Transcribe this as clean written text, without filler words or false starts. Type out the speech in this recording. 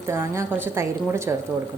ഞാൻ കുറച്ച് തൈരും കൂടെ ചേർത്ത് കൊടുക്കും.